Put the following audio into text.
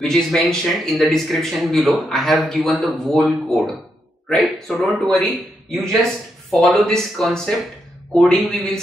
which is mentioned in the description below. I have given the whole code, right? So don't worry, you just follow this concept. Coding we will